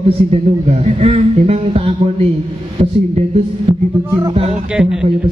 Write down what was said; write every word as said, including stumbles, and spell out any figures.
Pesinden itu enggak. Memang tak akoni pesinden itu begitu cinta Oke. ora kaya.